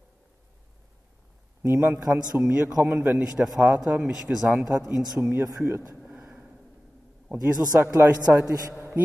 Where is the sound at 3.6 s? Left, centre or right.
Centre.